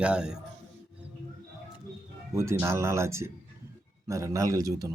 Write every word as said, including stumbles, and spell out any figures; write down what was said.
ஊற்றி நாலு நாள் ஆச்சு. இன்னும் ரெண்டு நாள் கழிச்சு ஊற்றணும்.